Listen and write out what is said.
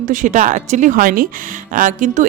কিন্তু সেটা অ্যাকচুয়ালি হয়নি। কিন্তু।